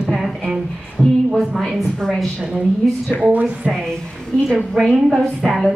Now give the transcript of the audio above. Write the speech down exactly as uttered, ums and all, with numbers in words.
And he was my inspiration. And he used to always say, eat a rainbow salad.